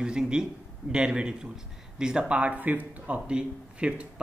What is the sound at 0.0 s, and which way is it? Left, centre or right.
A man's voice, centre.